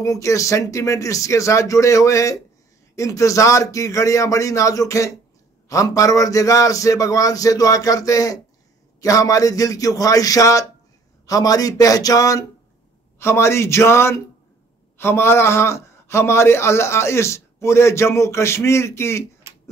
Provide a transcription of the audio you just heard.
लोगों के सेंटिमेंट इसके साथ जुड़े हुए हैं। इंतज़ार की घड़ियां बड़ी नाजुक हैं। हम परवरदिगार से, भगवान से दुआ करते हैं कि हमारे दिल की ख्वाहिशात, हमारी पहचान, हमारी जान, हमारे इस पूरे जम्मू कश्मीर की।